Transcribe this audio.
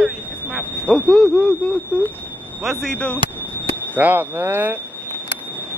It's my. What's he do? Stop, man.